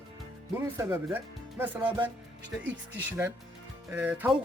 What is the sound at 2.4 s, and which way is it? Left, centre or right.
Speech, right.